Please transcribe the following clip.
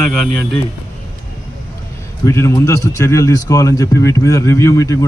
కానివ్వండి, వీటిని ముందస్తు చర్యలు తీసుకోవాలని చెప్పి వీటి మీద రివ్యూ మీటింగ్.